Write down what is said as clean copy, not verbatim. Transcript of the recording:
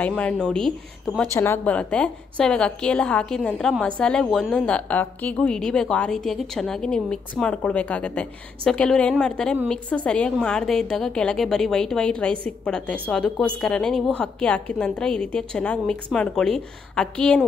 ಮಾಡಿ ನೋಡಿ, ತುಂಬ ಚೆನ್ನಾಗಿ ಬರುತ್ತೆ. ಸೊ ಇವಾಗ ಅಕ್ಕಿ ಎಲ್ಲ ಹಾಕಿದ ನಂತರ ಮಸಾಲೆ ಒಂದೊಂದು ಅಕ್ಕಿಗೂ ಹಿಡಿಬೇಕು, ಆ ರೀತಿಯಾಗಿ ಚೆನ್ನಾಗಿ ನೀವು ಮಿಕ್ಸ್ ಮಾಡ್ಕೊಳ್ಬೇಕಾಗತ್ತೆ. ಸೊ ಕೆಲವ್ರು ಏನು ಮಾಡ್ತಾರೆ, ಮಿಕ್ಸ್ ಸರಿಯಾಗಿ ಮಾಡದೇ ಇದ್ದಾಗ ಕೆಳಗೆ ಬರೀ white white rice ಸಿಕ್ಬಿಡುತ್ತೆ. ಸೊ ಅದಕ್ಕೋಸ್ಕರನೇ ನೀವು ಅಕ್ಕಿ ಹಾಕಿದ ನಂತರ ಈ ರೀತಿಯಾಗಿ ಚೆನ್ನಾಗಿ ಮಿಕ್ಸ್ ಮಾಡ್ಕೊಳ್ಳಿ. ಅಕ್ಕಿ ಏನು